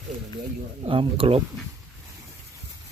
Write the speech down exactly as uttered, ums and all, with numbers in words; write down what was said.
อ้อมกลบ